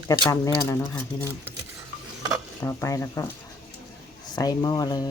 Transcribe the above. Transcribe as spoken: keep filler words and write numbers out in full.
ก็ตำแล้วนะเนาะค่ะพี่น้อง ต่อไปแล้วก็ ใส่หม้อเลย